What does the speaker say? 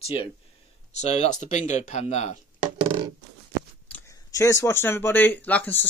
To you. So that's the Bingopen there. Cheers for watching, everybody. Like and subscribe.